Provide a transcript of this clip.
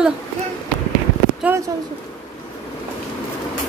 চলো চলো চলো।